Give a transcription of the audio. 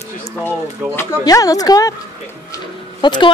Just all go up. Yeah, let's go up. Let's go.